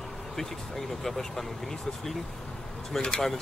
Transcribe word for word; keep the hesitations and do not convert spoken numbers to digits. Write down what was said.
Das Wichtigste ist eigentlich nur Körperspannung. Genießt das Fliegen. Zumindest mal, wenn